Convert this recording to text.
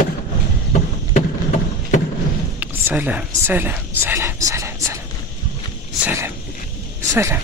سلام سلام سلام سلام سلام سلام سلام.